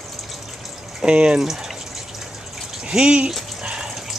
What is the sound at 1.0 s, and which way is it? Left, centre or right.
Speech, centre.